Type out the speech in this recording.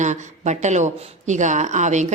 బట్టలో ఇక ఆ.